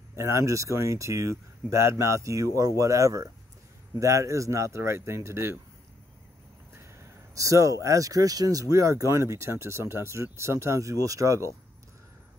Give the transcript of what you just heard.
and I'm just going to badmouth you or whatever. That is not the right thing to do. So, as Christians, we are going to be tempted sometimes. Sometimes we will struggle.